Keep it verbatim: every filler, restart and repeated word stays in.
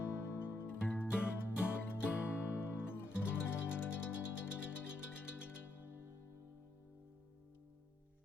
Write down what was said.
(no speech)